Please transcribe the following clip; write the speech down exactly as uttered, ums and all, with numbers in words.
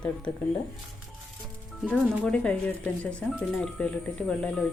എടുത്തിട്ടുണ്ട്. ഇത് ഒന്നും കൂടി കഴുകിയെടുത്തതിന് ശേഷം പിന്നെ അരിപ്പയിലിട്ടിട്ട് വെള്ളമെല്ലാം.